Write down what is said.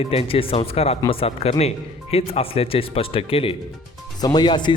त्यांचे संस्कार आत्मसात करणे हेच असल्याचे स्पष्ट केले. समयासी.